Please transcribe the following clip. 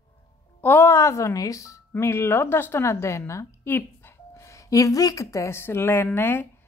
Ο Άδωνης, μιλώντας στον Αντένα, είπε: «Οι δείκτες λένε